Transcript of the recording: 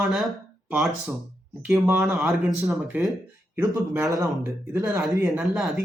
பார்ட்ஸும் முக்கியமான ஆர்கன்ஸும் நமக்கு இடுப்புக்கு மேலே தான் உண்டு. இதில் நல்ல அதிக.